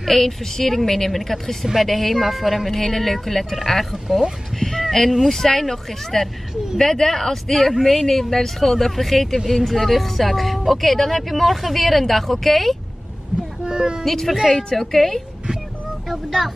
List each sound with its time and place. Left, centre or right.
0.0 s speech: centre
4.6 s a sound: centre
5.3 s speech: centre
13.7 s speech: centre
14.0 s speech: centre
16.3 s speech: centre